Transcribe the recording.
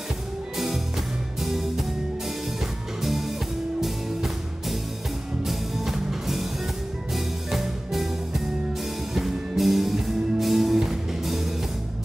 (no speech)